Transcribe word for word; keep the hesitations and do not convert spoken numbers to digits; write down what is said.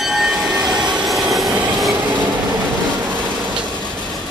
(no speech)